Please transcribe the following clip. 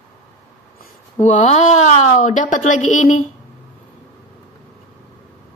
Wow, dapat lagi ini.